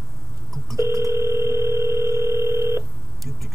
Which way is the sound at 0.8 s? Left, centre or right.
Right.